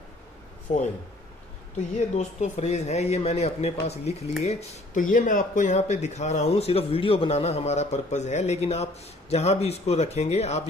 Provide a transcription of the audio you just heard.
foil. तो ये दोस्तों फ्रेज हैं, ये मैंने अपने पास लिख लिए। तो ये मैं आपको यहाँ पे दिखा रहा हूँ, सिर्फ वीडियो बनाना हमारा पर्पज है, लेकिन आप जहाँ भी इसको रखेंगे आप।